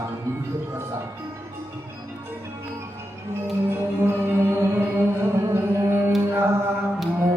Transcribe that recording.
มพุทธัสสะ นะโม